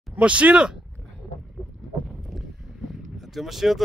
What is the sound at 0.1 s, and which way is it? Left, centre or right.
Speech, right.